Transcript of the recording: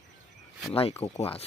ไร่กว่าๆ